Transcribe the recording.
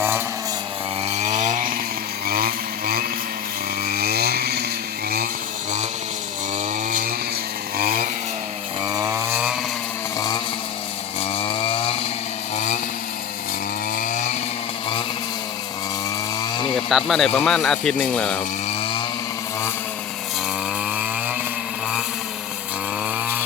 นี่ก็ตัดมาได้ประมาณอาทิตย์หนึ่งแล้วครับ